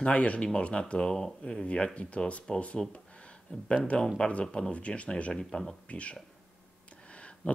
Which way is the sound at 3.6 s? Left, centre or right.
Left.